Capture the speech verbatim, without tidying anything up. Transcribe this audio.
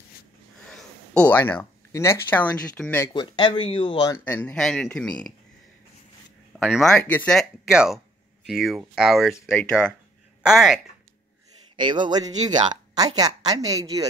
Oh, I know. Your next challenge is to make whatever you want and hand it to me. On your mark, get set, go. Few hours later. Alright. Ava, what did you got? I got, I made you a